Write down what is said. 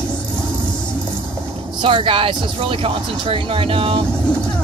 Sorry guys, just really concentrating right now.